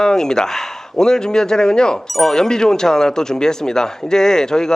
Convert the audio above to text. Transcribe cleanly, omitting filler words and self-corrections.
입니다. 오늘 준비한 차량은요, 연비 좋은 차 하나 또 준비했습니다. 이제 저희가